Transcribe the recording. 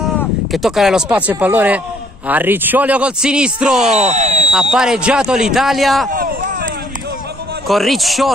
Che tocca nello spazio il pallone a Ricciolio col sinistro, ha pareggiato l'Italia con Ricciolio.